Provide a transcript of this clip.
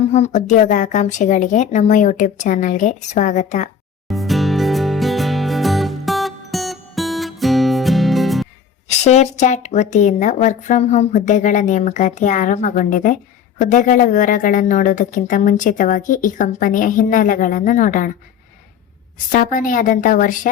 Home ಉದ್ಯೋಗ ಆಕಾಂಕ್ಷಿಗಳಿಗೆ ನಮ್ಮ YouTube ಚಾನಲ್ಗೆ ಸ್ವಾಗತ. ಶೇರ್ ಚಾಟ್ ವತಿಯಿಂದ work from home ಹುದ್ದೆಗಳ ನೇಮಕಾತಿ ಆರಂಭಗೊಂಡಿದೆ. ಹುದ್ದೆಗಳ ವಿವರಗಳನ್ನು ನೋಡೋದಕ್ಕಿಂತ ಮುಂಚಿತವಾಗಿ ಈ ಕಂಪನಿಯ ಹಿನ್ನೆಲೆಗಳನ್ನು ನೋಡೋಣ. ಸ್ಥಾಪನೆಯಾದಂಥ ವರ್ಷ.